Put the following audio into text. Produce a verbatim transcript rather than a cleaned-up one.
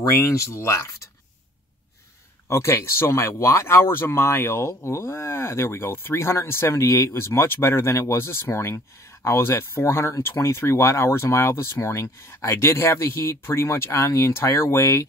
Range left. Okay, so my watt hours a mile, ah, there we go, three hundred seventy-eight was much better than it was this morning. I was at four hundred twenty-three watt hours a mile this morning. I did have the heat pretty much on the entire way.